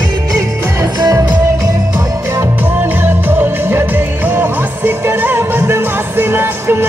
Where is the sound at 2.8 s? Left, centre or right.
Right.